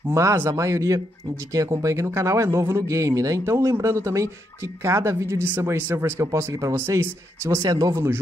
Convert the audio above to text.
Mas a maioria de quem acompanha aqui no canal é novo no game, né? Então lembrando também que cada vídeo de Subway Surfers que eu posto aqui pra vocês, se você é novo no